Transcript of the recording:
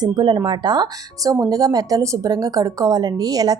Simple అనమాట. So ముందుగా మెత్తలు శుభ్రంగా కడుక్కోవాలండి. ఎలా